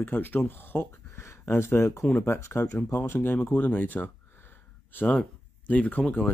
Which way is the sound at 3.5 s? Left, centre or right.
Left.